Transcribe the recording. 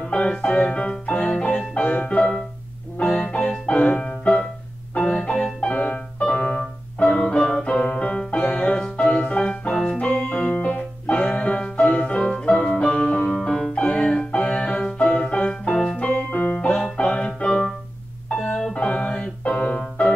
My sin. Let his little, let his little, let his little no doubt it. Yes, Jesus loves me. Yes, Jesus loves me. Yes, yes, Jesus loves me. The Bible.